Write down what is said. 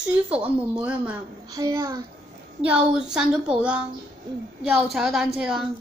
舒服啊，妹妹係咪啊？係啊。又散咗步啦，又踩咗單車啦。